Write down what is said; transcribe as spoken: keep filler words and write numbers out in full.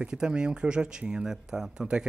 Aqui também é um que eu já tinha, né? Tá? Tanto é que